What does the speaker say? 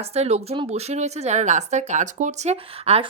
রাস্তায় লোকজন বসে রয়েছে যারা রাস্তার কাজ করছে। আর।